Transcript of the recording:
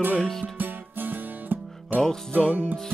Recht, auch sonst.